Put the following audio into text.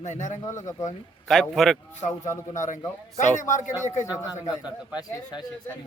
नाही, नारायणगावला जातो आम्ही. काय फरक? साऊ चालवतो नारायणगाव. काय नाही, मार्केट एकच आहे, तसं काय नाही. 500, 600.